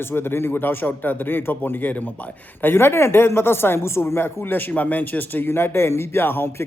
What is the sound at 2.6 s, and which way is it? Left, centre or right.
Speech, left.